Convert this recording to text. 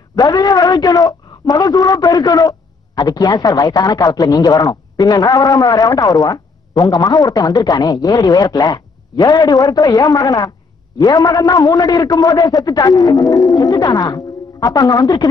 விதைய விதைக்கணும், மகசூல பெருக்கணும். அதுக்கு ஏன் சார் வயசான காலத்துல நீங்க வரணும்? பின்ன நான் வராம வேற எவன்டா வருவான்? உங்க மகன் ஒருத்தன் வந்திருக்கானே 7 அடி உயரத்துல. 7 அடி உயரத்துல ஏன் மகனா? என் மகன் தான் 3 அடி இருக்கும் போதே செத்துட்டான். செத்துட்டானா? அப்ப அங்க வந்திருக்கு.